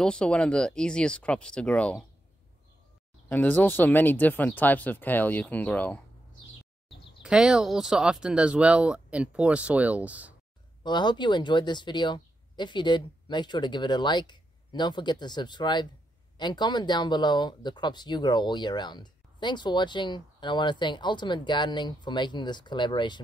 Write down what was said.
Also one of the easiest crops to grow. And there's also many different types of kale you can grow. Kale also often does well in poor soils. Well, I hope you enjoyed this video. If you did, make sure to give it a like, and don't forget to subscribe, and comment down below the crops you grow all year round. Thanks for watching, and I want to thank Ultimate Gardening for making this collaboration.